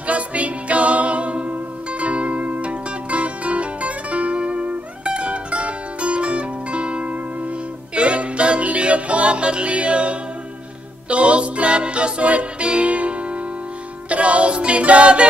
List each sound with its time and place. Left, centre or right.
0.0 s music: right